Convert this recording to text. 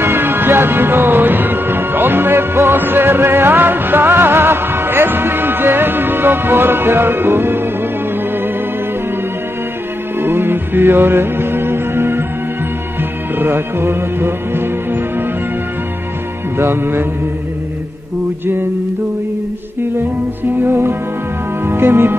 Di noi come fosse realtà e stringendo forte al cuore un fiore raccolto da me, fuggendo il silenzio che mi.